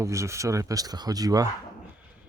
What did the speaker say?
Mówi, że wczoraj pesztka chodziła.